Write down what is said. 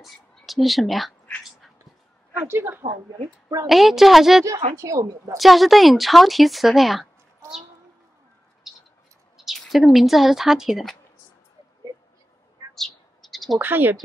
这是什么呀？啊，这个好圆，不知道。哎，这还是这个好像挺有名的。这还是邓颖超题词的呀。这个名字还是他题的。我看也。